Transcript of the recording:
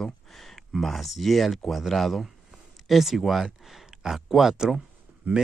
Más y al cuadrado es igual a 4.